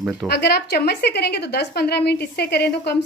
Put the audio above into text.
अगर आप चम्मच से करेंगे तो 10-15 मिनट, इससे करें तो कम।